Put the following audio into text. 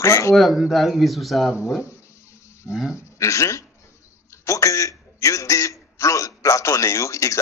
Wè, m ta rive sou sa avè w. Pou ke yo deplatonnen yo.